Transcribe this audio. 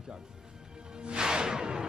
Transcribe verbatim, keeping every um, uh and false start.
Tiago.